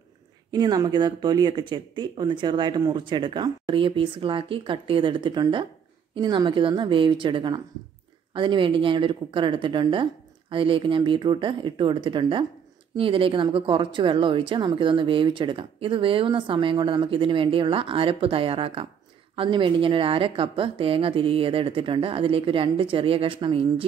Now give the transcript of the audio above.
ഇനി നമുക്കിത് തൊലിയൊക്കെ ചെത്തി ഒന്ന് ചെറുതായിട്ട് മുറിച്ചെടുക്കാം. ചെറിയ പീസുകളാക്കി കട്ട് ചെയ്തെടുത്തിട്ടുണ്ട്. ഇനി നമുക്കിതൊന്ന് വേവിച്ചെടുക്കണം. അതിനുവേണ്ടി ഞാനിവിടെ ഒരു കുക്കർ എടുത്തിട്ടുണ്ട്. അതിലേക്ക് ഞാൻ ബീട്രൂട്ട് ഇട്ട് കൊടുത്തിട്ടുണ്ട്. ഇനി ഇതിലേക്ക് നമുക്ക് കുറച്ച് വെള്ളം ഒഴിച്ച് നമുക്കിതൊന്ന് വേവിച്ചെടുക്കാം. ഇത് വേവുന്ന സമയം കൊണ്ട് നമുക്കിതിന് വേണ്ടിയുള്ള അരപ്പ് തയ്യാറാക്കാം. അതിനുവേണ്ടി ഞാനൊരു അര കപ്പ് തേങ്ങ തിരികിയത് എടുത്തിട്ടുണ്ട്. അതിലേക്ക് 2 ചെറിയ കഷ്ണം ഇഞ്ചി,